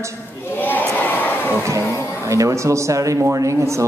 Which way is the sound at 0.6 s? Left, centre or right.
Left.